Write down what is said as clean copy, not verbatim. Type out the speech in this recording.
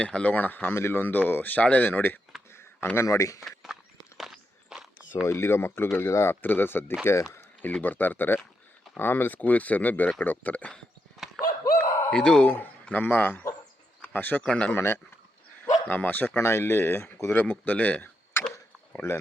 ಅಲ್ಲಿ ಹೋಗೋಣ. ಆಮೇಲೆ ಇಲ್ಲೊಂದು ಶಾಲೆ ಇದೆ ನೋಡಿ, ಅಂಗನವಾಡಿ. ಸೊ ಇಲ್ಲಿರೋ ಮಕ್ಳುಗಳಿಗೆಲ್ಲ ಹತ್ರದ ಸದ್ಯಕ್ಕೆ ಇಲ್ಲಿಗೆ ಬರ್ತಾ ಇರ್ತಾರೆ. ಆಮೇಲೆ ಸ್ಕೂಲಿಗೆ ಸೇರಿದ್ಮೇಲೆ ಬೇರೆ ಕಡೆ ಹೋಗ್ತಾರೆ. ಇದು ನಮ್ಮ ಅಶೋಕಣ್ಣನ ಮನೆ. ನಮ್ಮ ಅಶೋಕಣ್ಣ ಇಲ್ಲಿ ಕುದುರೆಮುಖದಲ್ಲಿ ಒಳ್ಳೆ.